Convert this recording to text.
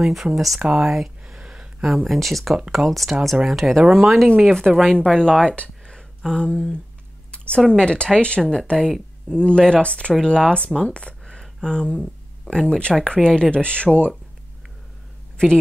From the sky, and she's got gold stars around her. They're reminding me of the Rainbow Light sort of meditation that they led us through last month, and which I created a short video.